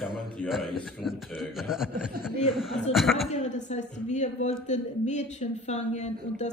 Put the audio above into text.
Kan man inte göra i skrothögar. Also raggare, das heißt, wir wollten Mädchen fangen und das.